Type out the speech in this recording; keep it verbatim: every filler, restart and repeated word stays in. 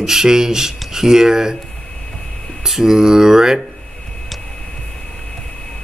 Change here to red.